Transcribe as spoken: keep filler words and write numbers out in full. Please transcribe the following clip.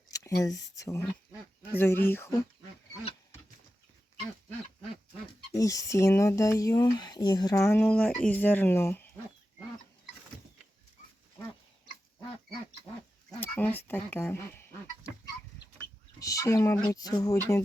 З цього, з оріху. І сіно даю, і гранула, і зерно. Ось таке. Ще, мабуть, сьогодні.